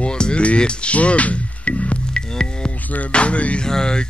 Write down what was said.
Boy, that Bitch. Funny. You know what I'm saying? That ain't how it